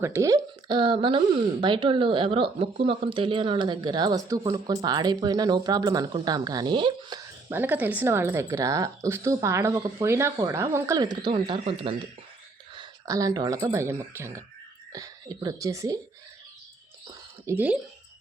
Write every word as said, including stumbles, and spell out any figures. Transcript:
ఒకటి మనం బయట వాళ్ళు ఎవరో ముక్కు ముఖం తెలియని వాళ్ళ దగ్గర వస్తువు కొనుక్కొని పాడైపోయినా నో ప్రాబ్లం అనుకుంటాం. కానీ మనకు తెలిసిన వాళ్ళ దగ్గర వస్తువు పాడవకపోయినా కూడా వంకలు వెతుకుతూ ఉంటారు కొంతమంది. అలాంటి వాళ్ళతో భయం ముఖ్యంగా. ఇప్పుడు వచ్చేసి ఇది.